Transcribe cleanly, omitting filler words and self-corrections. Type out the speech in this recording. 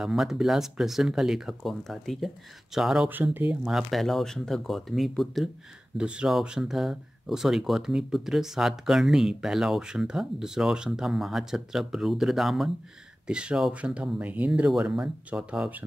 मत विलास प्रहसन का लेखक कौन था? ठीक है, चार ऑप्शन थे हमारा। पहला ऑप्शन था गौतमी पुत्र, दूसरा ऑप्शन था सॉरी गौतमी पुत्र सातकर्णी पहला ऑप्शन था, दूसरा ऑप्शन था महाक्षत्रप रुद्रदामन, तीसरा ऑप्शन था महेंद्र वर्मन, चौथा ऑप्शन।